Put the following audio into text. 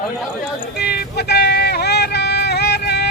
Hara Hara.